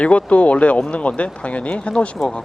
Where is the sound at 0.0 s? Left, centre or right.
Left.